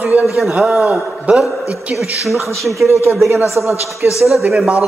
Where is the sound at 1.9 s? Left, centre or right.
Centre.